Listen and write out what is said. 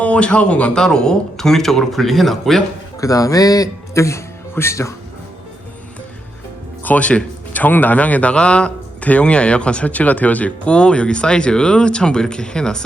샤워 공간 따로 독립적으로 분리해 놨고요. 그 다음에 여기 보시죠. 거실 정남향에다가 대용량 에어컨 설치가 되어져 있고 여기 사이즈 첨부 이렇게 해놨습니다.